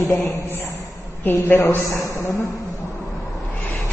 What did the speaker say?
Evidenza, che è il vero ostacolo, no?